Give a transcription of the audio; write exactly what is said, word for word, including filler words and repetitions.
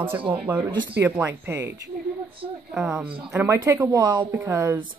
It won't load. It'll just be a blank page. Um, and it might take a while because